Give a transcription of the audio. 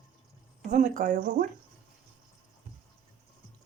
Вимикаю вогонь.